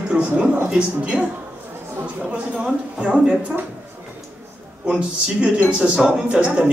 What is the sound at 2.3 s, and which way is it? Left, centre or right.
Speech, right.